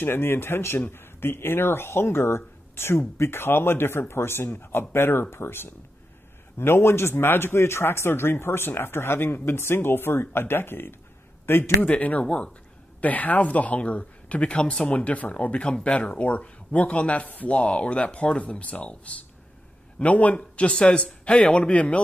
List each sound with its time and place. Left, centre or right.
0.0 s a man's voice: left
11.8 s speech: left
13.0 s speech: left